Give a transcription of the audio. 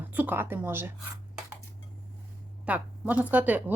Цукати може. Так, можна сказати,